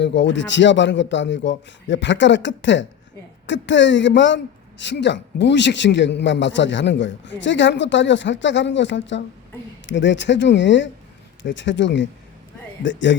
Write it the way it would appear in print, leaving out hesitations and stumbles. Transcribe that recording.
어디 지압하는 것도 아니고 이 발가락 끝에 이게만 신경, 무의식 신경만 마사지 하는 거예요. 세게 하는 것도 아니에요. 살짝 하는 거예요, 살짝. 내 체중이 여기.